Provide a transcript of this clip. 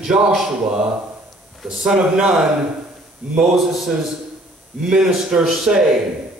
Joshua, the son of Nun, Moses' minister, saying.